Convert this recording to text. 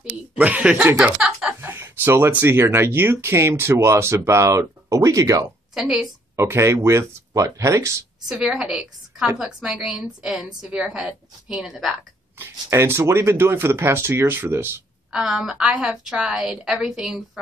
There you go. So let's see here. Now, you came to us about a week ago. 10 days. Okay, with what, headaches? Severe headaches, complex migraines, and severe head pain in the back. And so what have you been doing for the past 2 years for this? I have tried everything.